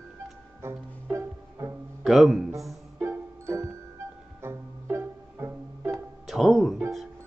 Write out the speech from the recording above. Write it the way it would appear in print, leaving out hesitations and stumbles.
Gums. Tongues.